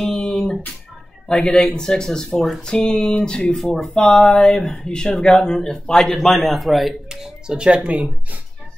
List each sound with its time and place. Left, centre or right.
0.0 s a sound: centre
1.2 s speech: centre
2.3 s a man's voice: centre
2.6 s speech: centre
3.5 s a man's voice: centre
3.9 s speech: centre
6.1 s a man's voice: centre
7.1 s speech: centre; by 8.4 s right